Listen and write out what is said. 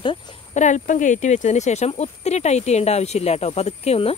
ഒരല്പം കയറ്റി വെച്ചതിന് ശേഷം ഒത്തിരി ടൈറ്റ് ചെയ്യേണ്ട ആവശ്യമില്ല കേട്ടോ. പതുക്കെ ഒന്ന്